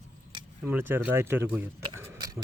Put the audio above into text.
നമ്മൾ ചെറുതായിട്ടൊരു കുയുത്ത.